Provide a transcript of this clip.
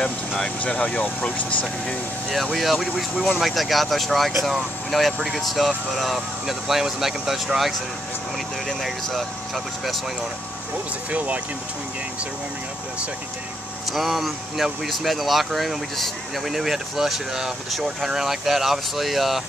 Tonight, was that how y'all approached the second game? Yeah, we want to make that guy throw strikes. We know he had pretty good stuff, but the plan was to make him throw strikes, and when he threw it in there, just try to put your best swing on it. What was it feel like in between games? They're warming up for that second game. We just met in the locker room, and we just, we knew we had to flush it with a short turnaround like that. Obviously,